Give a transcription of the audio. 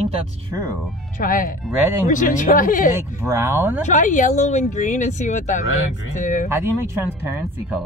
Think that's true. Try it. Red and green make brown? We should try it. Try yellow and green and see what that makes too. Red and green. How do you make transparency color?